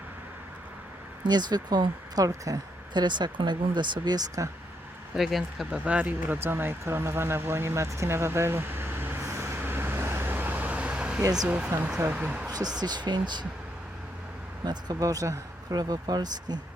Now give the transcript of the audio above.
Niezwykłą Polkę, Teresa Kunegunda Sobieska, regentka Bawarii, urodzona i koronowana w łonie matki na Wawelu. Jezu, ufam Tobie, wszyscy święci, Matko Boża, Królowo Polski.